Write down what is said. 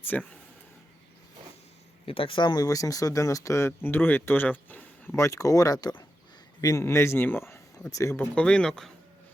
І так само і 892 теж батько ора, то він не знімав оцих боковинок.